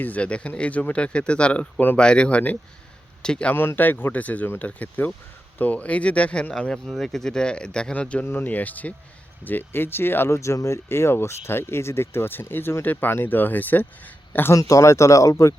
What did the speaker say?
যায়। দেখেন এই জমিটার ক্ষেত্রে তার কোনো বাইরে হয়নি, ঠিক এমনটাই ঘটেছে জমিটার ক্ষেত্রেও। তো এই যে দেখেন, আমি আপনাদেরকে যেটা দেখানোর জন্য নিয়ে আসছি যে এই যে আলুর জমির এই অবস্থায়, এই যে দেখতে পাচ্ছেন এই জমিটায় পানি দেওয়া হয়েছে। এখন তলায় তলায় অল্প।